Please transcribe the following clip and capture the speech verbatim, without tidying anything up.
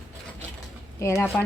याला आपण.